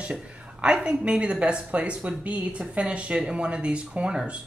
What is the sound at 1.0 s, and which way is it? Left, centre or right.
Speech, centre.